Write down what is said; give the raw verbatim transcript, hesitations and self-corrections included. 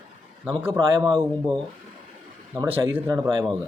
നമുക്ക് പ്രായമാകുമ്പോൾ നമ്മുടെ ശരീരത്തിനാണ് പ്രായമാവുക.